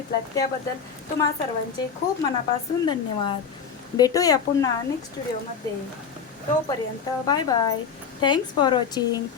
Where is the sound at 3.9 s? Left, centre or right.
Centre.